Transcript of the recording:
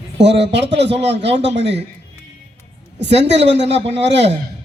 ஒரு படத்தில் சொல்லுவாங்க கவுண்டமணி செந்தில் வந்து என்ன பண்ணுவார்?